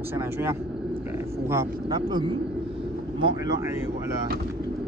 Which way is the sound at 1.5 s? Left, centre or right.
Centre.